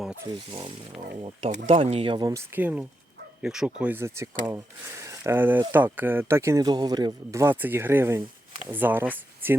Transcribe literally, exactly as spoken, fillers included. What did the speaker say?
З вами. От, так, дані я вам скину, якщо когось зацікавить. Е, так, е, так і не договорив. двадцять гривень зараз. Ціна.